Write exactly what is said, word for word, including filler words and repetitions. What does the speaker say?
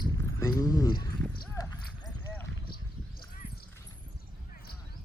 นี่